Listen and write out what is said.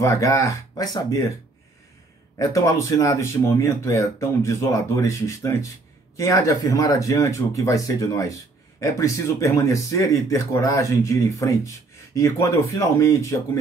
Devagar, vai saber. É tão alucinado este momento, é tão desolador este instante. Quem há de afirmar adiante o que vai ser de nós? É preciso permanecer e ter coragem de ir em frente. E quando eu finalmente.